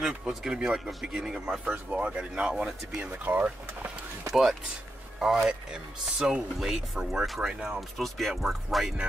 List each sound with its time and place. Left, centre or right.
0.0 s speech: centre
3.1 s speech: right
4.3 s speech: centre